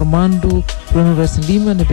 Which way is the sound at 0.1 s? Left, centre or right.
Centre.